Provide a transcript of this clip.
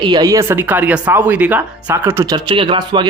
ಈ IAS ಅಧಿಕಾರಿಯ ಸಾವು ಇದೀಗ ಸಾಕಷ್ಟು ಚರ್ಚೆಗೆ ಗ್ರಾಸವಾಗಿದೆ.